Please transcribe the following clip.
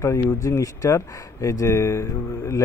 Using star, এই যে।